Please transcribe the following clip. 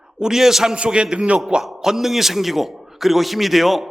우리의 삶 속에 능력과 권능이 생기고 그리고 힘이 되어.